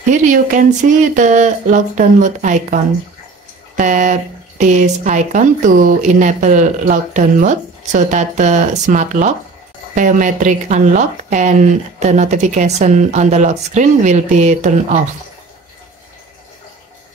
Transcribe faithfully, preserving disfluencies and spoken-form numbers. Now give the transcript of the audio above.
Here you can see the lockdown mode icon. Tap this icon to enable lockdown mode so that the smart lock, biometric unlock, and the notification on the lock screen will be turned off.